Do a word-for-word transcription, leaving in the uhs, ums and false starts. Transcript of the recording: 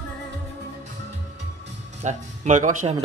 Đây, mời các bác xem.